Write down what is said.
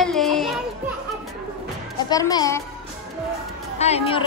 È per me? Ah, è mio.